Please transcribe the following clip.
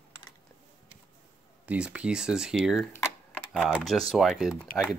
These pieces here, just so I could